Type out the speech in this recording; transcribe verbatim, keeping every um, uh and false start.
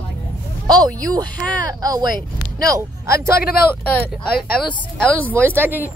Oh, you have. Oh wait, no. I'm talking about. Uh, I, I was I was voice acting.